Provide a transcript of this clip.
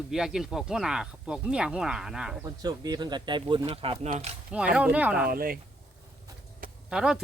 เบียร์กินพวกหัวหน้าพวกเมียหัวหน้านะ เพิ่นโชคดีเพิ่นก็ใจบุญเนาะครับเนาะ ห่วยเราแนวน่ะ ต่อเลย ถ้าเรา